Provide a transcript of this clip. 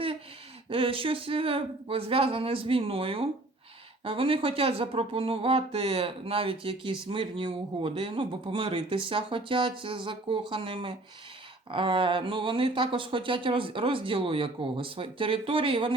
Щось зв'язане з війною. Вони хочуть запропонувати навіть якісь мирні угоди, ну, бо помиритися хочуть з закоханими. Ну, вони також хочуть розділу якогось території. Вони.